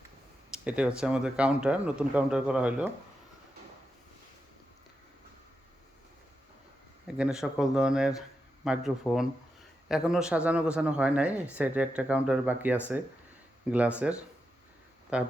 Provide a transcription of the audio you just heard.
এটা হচ্ছে আমাদের কাউন্টার, নতুন কাউন্টার করা হলো। এখানে সকল ধরনের মাইক্রোফোন এখনও সাজানো গোছানো হয় নাই। সাইডে একটা কাউন্টার বাকি আছে গ্লাসের। তারপর।